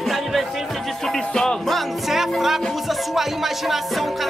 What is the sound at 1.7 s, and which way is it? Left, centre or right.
Speech, centre.